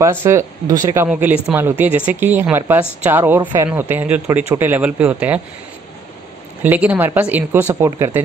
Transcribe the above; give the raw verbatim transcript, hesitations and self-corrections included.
पास दूसरे कामों के लिए इस्तेमाल होती है, जैसे कि हमारे पास चार और फ़ैन होते हैं जो थोड़े छोटे लेवल पे होते हैं, लेकिन हमारे पास इनको सपोर्ट करते हैं।